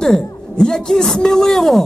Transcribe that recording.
Які сміливо.